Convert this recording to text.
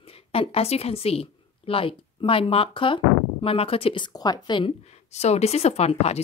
And as you can see, like my marker tip is quite thin. So this is a fun part.